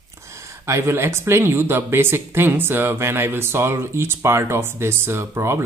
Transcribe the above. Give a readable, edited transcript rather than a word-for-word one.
I will explain you the basic things when I will solve each part of this problem.